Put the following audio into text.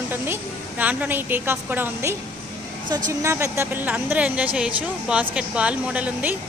ఉంటుంది. దాంట్లోనే ఈ టేక్ ఆఫ్ కూడా ఉంది. సో చిన్న పెద్ద పిల్లలు అందరూ ఎంజాయ్ చేయొచ్చు. Basket ball model ఉంది.